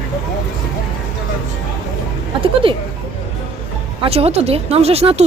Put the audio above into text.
А ти куди? А чого туди? Нам же ж на ту.